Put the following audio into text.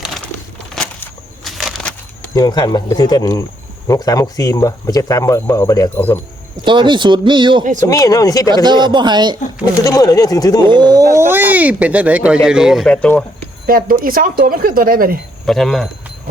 นี่มันขั้นมาไปซื้อต้น63 64บ่ไป73บ่เอาไปแดกเอาซ้ำ แต่ว่ามีสูตรมีอยู่ มีเนาะนี่สิ แต่ว่าบ่ให้ มีซื้อทุกมื้อเลยเนี่ยถือทุกมื้อ โอ้ย เป็นจังได๋ก็ แปดตัว อยู่ดี แปดตัว แปดตัวอีกสองตัวมันคือตัวใดบัดนี้ ประทันมา